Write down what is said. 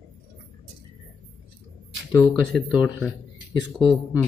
तो वो कैसे दौड़ रहा है, इसको।